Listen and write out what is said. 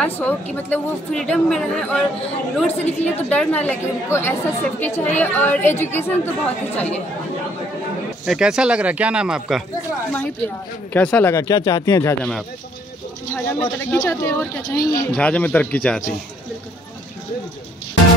हो कि मतलब वो फ्रीडम में रहे और रोड से निकले तो डर ना लगे उनको, ऐसा सेफ्टी चाहिए और एजुकेशन तो बहुत ही चाहिए। कैसा लग रहा है? क्या नाम है आपका? माही प्रिया। कैसा लगा? क्या चाहती हैं झाझा में आप? झाझा में तरक्की चाहते हैं और क्या चाहेंगे? झाझा में तरक्की चाहती हैं। बिल्कुल।